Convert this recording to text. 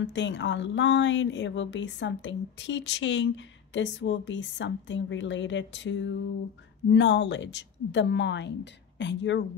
Something online, it will be something teaching. This will be something related to knowledge, the mind, and you're